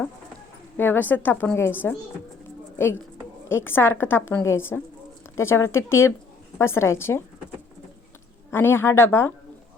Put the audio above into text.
व्यवस्थित थापून घ्यायचं, एकसारखं थापून घ्यायचं. त्याच्यावरती तीळ पसरायचे आणि हा डबा.